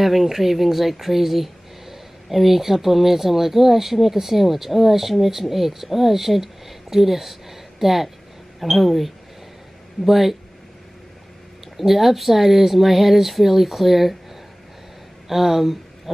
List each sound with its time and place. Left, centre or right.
0.0 s speech: centre
11.7 s speech: centre
15.2 s speech: centre